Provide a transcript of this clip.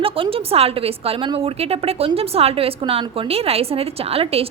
కొంచెం సాల్ట్ వేసుకోవాలి. మనం ఉడికేటప్పుడే కొంచెం సాల్ట్ వేసుకున్నాం అనుకోండి, రైస్ అనేది చాలా టేస్ట్.